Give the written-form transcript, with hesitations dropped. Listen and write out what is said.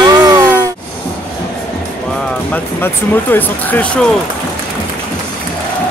Wow, Matsumoto, ils sont très chauds.